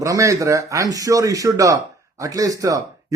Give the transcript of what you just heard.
ಭ್ರಮೆ ಇದ್ರೆ, I am sure you should at least.